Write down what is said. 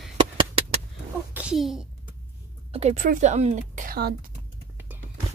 Okay, prove that I'm in the card.